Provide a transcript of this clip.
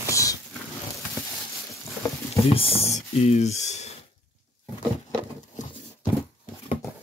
This is.